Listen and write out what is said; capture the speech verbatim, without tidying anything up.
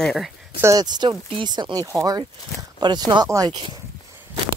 There. So it's still decently hard, but it's not like